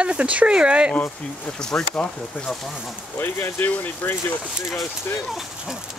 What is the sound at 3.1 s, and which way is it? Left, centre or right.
Speech, left.